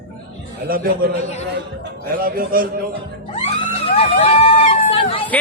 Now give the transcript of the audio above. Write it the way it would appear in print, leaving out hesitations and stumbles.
I love you, Tol. I love you, Tol.